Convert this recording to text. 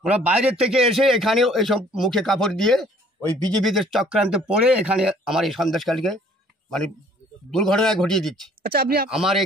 ওরা বাইরের থেকে এসে এখানে এইসব মুখে কাপড় দিয়ে ওই বিজেপিদের চক্রান্তে পড়ে এখানে আমার এই সন্দেশখালীকে মানে দুর্ঘটনা ঘটিয়ে দিচ্ছে। আচ্ছা, আপনি আমার।